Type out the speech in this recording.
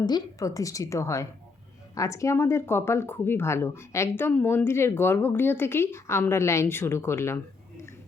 মন্দির প্রতিষ্ঠিত হয়। আজকে আমাদের কপাল খুবই ভালো, একদম মন্দিরের গর্ভগৃহ থেকেই আমরা লাইন শুরু করলাম।